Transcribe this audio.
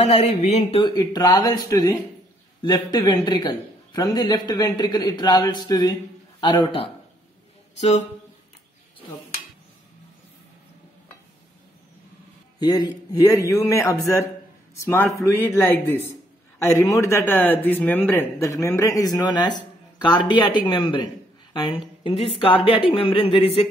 Pulmonary vein to it travels to the left ventricle. From the left ventricle it travels to the aorta. So stop. Here you may observe small fluid like this. I removed that this membrane. That membrane is known as cardiac membrane. And in this cardiac membrane there is a